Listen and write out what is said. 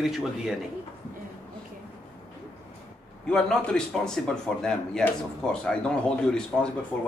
Spiritual DNA. Yeah, okay. You are not responsible for them. Yes, of course. I don't hold you responsible for